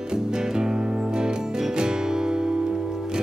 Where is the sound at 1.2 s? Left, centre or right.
Centre.